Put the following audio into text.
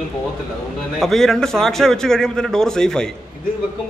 പോകത്തില്ല. അതുകൊണ്ട് തന്നെ അപ്പോൾ ഈ രണ്ട് സാക്ഷ വെച്ച് കഴിയുമ്പോൾ തന്നെ ഡോർ സേഫായി. ഇത് വെക്കുമ്പോൾ.